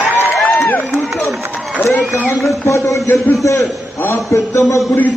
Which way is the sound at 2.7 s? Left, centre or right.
Left.